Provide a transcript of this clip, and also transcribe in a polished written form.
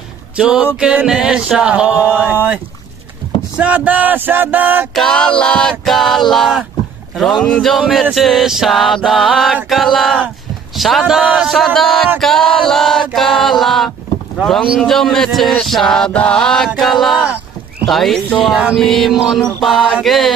চোখে নেশা হয়। সাদা সাদা কালা কালা রং জমেছে সাদা কালা, সাদা সাদা কালা কালা রং জমেছে সাদা কালা, তাই তো আমি মন পাগে।